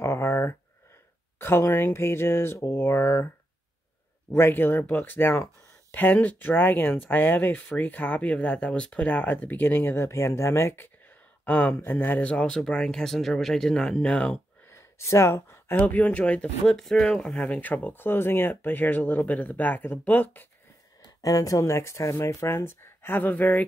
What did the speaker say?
Are coloring pages or regular books. Now, Penned Dragons, I have a free copy of that that was put out at the beginning of the pandemic. And that is also Brian Kesinger, which I did not know. So I hope you enjoyed the flip through. I'm having trouble closing it, but here's a little bit of the back of the book. And until next time, my friends, have a very